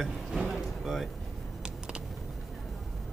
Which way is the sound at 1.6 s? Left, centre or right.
Centre.